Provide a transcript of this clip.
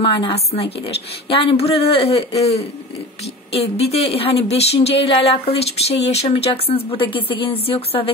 Manasına gelir. Yani burada bir de hani 5. evle alakalı hiçbir şey yaşamayacaksınız. Burada gezegeniniz yoksa.